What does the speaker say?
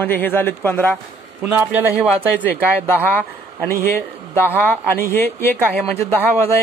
म्हणजे हे झालेत 15. पुन्हा आपल्याला हे वाचायचे काय, 10 आणि हे 10 आणि हे 1 आहे, म्हणजे 10 वजा.